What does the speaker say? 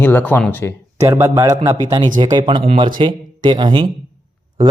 લખવાનું છે. ત્યારબાદ બાળકના પિતાની જે કંઈ પણ ઉંમર છે તે અહીં.